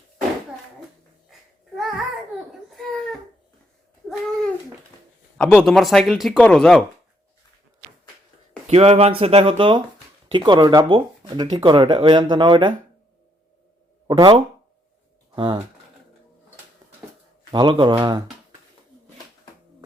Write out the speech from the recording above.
আব্বু, তোমার সাইকেল ঠিক করো, যাও। কিভাবে ভাঙছে দেখো তো, ঠিক করো এটা আব্বু, এটা ঠিক করো, এটা ওই আনতে নাও, এটা উঠাও, হ্যাঁ ভালো করো, হ্যাঁ।